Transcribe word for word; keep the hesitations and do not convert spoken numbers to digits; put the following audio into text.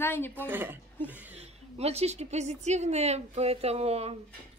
Знаю, не помню. Мальчишки позитивные, поэтому.